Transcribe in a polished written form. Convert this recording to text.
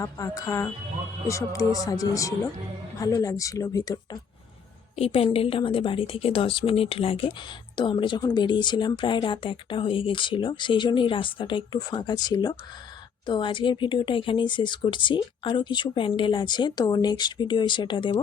পাখা এসব দিয়ে সাজিয়েছিল, ভালো লাগছিল ভিতরটা। এই প্যান্ডেলটা আমাদের বাড়ি থেকে 10 মিনিট লাগে। তো আমরা যখন বেরিয়েছিলাম প্রায় রাত 1টা হয়ে গেছিলো, সেই জন্যই রাস্তাটা একটু ফাঁকা ছিল। তো আজকের ভিডিওটা এখানেই শেষ করছি। আরও কিছু প্যান্ডেল আছে, তো নেক্সট ভিডিওয় সেটা দেবো।